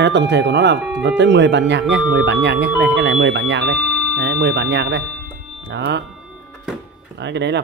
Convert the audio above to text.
Tổng thể của nó là tới 10 bản nhạc nhé, 10 bản nhạc nhé. Đây cái này 10 bản nhạc đây. Đấy, 10 bản nhạc đây. Đó. Đấy, cái đấy là.